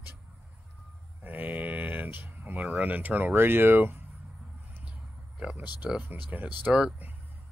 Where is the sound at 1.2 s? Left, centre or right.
Right.